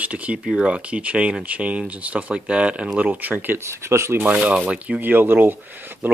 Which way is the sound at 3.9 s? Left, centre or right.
Right.